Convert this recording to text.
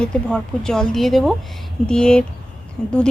এতে ভরপুর জল দিয়ে দেবো, দিয়ে দুদিন।